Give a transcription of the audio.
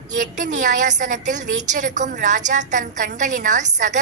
8 நியாயாசனத்தில் வீற்றிருக்கும் ராஜா தன் கண்களினால் சகல.